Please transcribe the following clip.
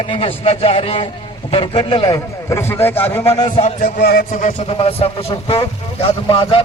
व्यसनाच्या आहारी भरकटलेला आहे, तरी सुद्धा एक अभिमानास आमच्या गावाची गोष्ट तुम्हाला सांगू शकतो की आज माझा.